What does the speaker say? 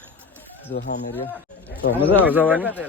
જો હા મેરિયા તો મજા આવે જવાની.